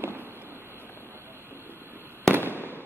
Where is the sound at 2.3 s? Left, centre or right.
Right.